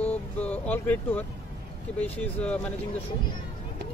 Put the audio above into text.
All credit to her कि भाई she is managing the show.